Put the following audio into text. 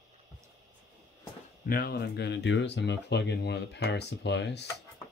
Now what I'm going to do is I'm going to plug in one of the power supplies.